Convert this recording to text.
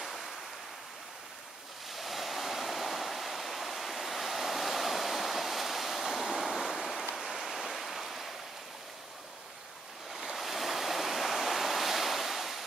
(no speech)